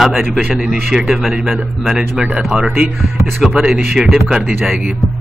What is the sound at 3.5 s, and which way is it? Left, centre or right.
Speech, centre.